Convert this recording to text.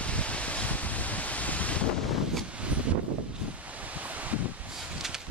(no speech)